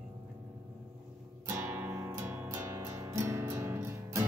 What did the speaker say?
(no speech)